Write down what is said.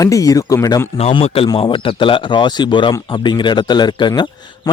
வண்டி இருக்கும் இடம் நாமக்கல் மாவட்டத்தில் ராசிபுரம் அப்படிங்கிற இடத்துல இருக்குங்க.